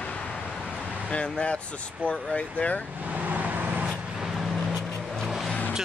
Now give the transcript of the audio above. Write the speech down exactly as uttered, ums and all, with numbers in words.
And that's the Sport right there.